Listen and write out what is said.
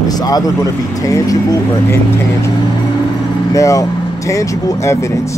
It's either going to be tangible or intangible. Now, tangible evidence